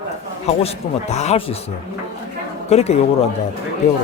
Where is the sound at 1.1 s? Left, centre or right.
Left.